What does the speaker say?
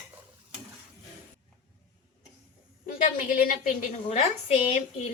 ఇంకా మిగిలిన పిండిని కూడా సేమ్.